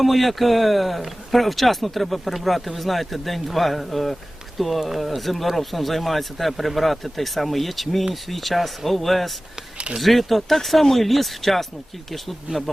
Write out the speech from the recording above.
Як вчасно треба прибрати, ви знаєте, день-два, хто землеробством займається, треба прибрати той самий ячмінь в свій час, овес, жито. Так само і ліс вчасно, тільки ж тут набагато.